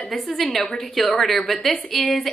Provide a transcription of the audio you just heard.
This is in no particular order, but this is